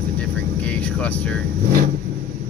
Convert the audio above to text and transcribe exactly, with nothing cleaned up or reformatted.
The different gauge cluster.